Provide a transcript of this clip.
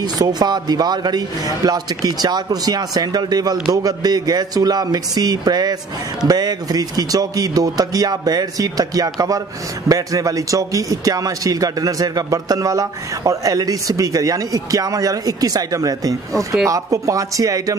Sofa, दीवार घड़ी, plastic की 4 कुर्सियां, सेंट्रल टेबल, 2 गद्दे, गैस चूल्हा, mixie, press, bag, fridge की चौकी, 2 तकिया, बेड शीट, तकिया कवर, बैठने वाली चौकी, 51 स्टील का डिनर सेट का बर्तन वाला और एलईडी स्पीकर, यानी 51,000 में 21 आइटम रहते हैं। आपको 5-6 आइटम।